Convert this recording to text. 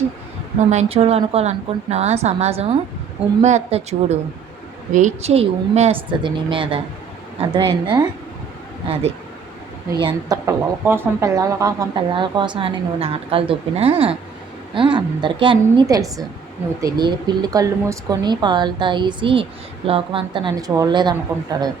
నువ్వు మంచోడు అనుకోవాలనుకుంటున్నావా? సమాజం ఉమ్మేస్తా చూడు, వెయిట్ చెయ్యి, ఉమ్మేస్తుంది నీ మీద. అర్థమైందా? అది నువ్వు ఎంత పిల్లల కోసం పిల్లల కోసం పిల్లల కోసం అని నువ్వు నాటకాలు దొబ్బినా అందరికీ అన్నీ తెలుసు. నువ్వు తెలియ పిల్లి కళ్ళు మూసుకొని పాలు తాగేసి లోకమంతా నన్ను చూడలేదు అనుకుంటాడు.